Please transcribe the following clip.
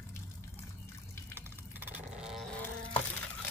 (no speech)